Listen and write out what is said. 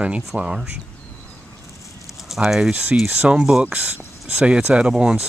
Tiny flowers. I see some books say it's edible and